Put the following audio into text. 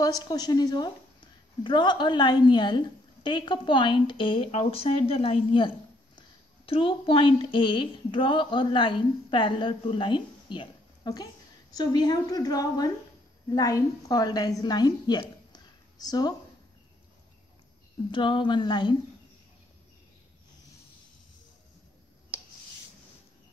First question is what? Draw a line L, take a point A outside the line L. Through point A, draw a line parallel to line L. Okay, so we have to draw one line called as line L. So draw one line.